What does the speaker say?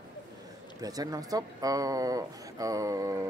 Belajar nonstop.